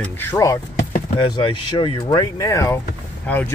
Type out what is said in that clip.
Truck, as I show you right now how.